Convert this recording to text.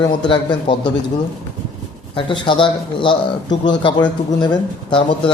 মধ্যে রাখবেন পদ্মবীজগুলো। একটা সাদা টুকরো কাপড়ের টুকরো নেবেন, তার মধ্যে।